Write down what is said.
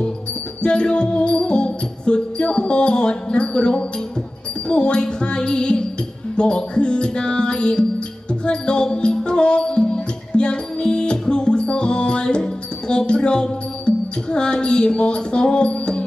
จะรู้ สุดยอดนักรบ มวยไทย ก็คือนาย ขนมต้ม ยังมีครูสอนอบรม ให้เหมาะสม